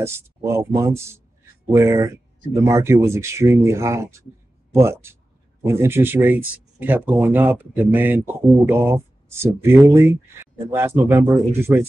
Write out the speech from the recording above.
12 months where the market was extremely hot, but when interest rates kept going up, demand cooled off severely. And last November, interest rates